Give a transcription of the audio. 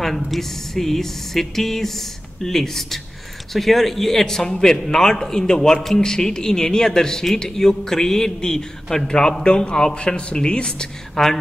And this is cities list. So here you, at somewhere, not in the working sheet, in any other sheet, you create the drop down options list and